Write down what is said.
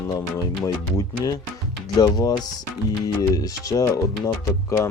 На майбутнє для вас. І ще одна така.